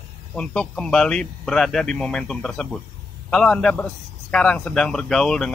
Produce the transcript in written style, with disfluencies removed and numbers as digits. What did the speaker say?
untuk kembali berada di momentum tersebut. Kalau Anda sekarang sedang bergaul dengan